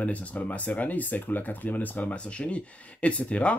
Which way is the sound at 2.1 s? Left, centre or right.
Left.